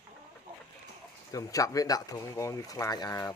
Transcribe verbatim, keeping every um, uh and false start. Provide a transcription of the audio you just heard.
ខ្ញុំចាប់វាដាក់ធុងបងវាខ្លាចអា។